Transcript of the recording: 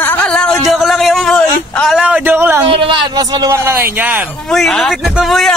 Akala ko joke lang yan, boy. Akala ko joke lang. Ano naman, mas maluwang na ngayon yan. Boy, lupit na to, boy.